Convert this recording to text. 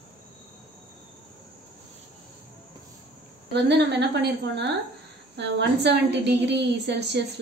வந்து நம்ம என்ன பண்ணியிருக்கோம்னா 170 டிகிரி செல்சியஸில்.